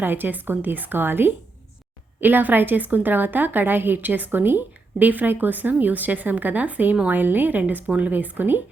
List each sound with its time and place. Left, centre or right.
0.0 s a woman's voice: right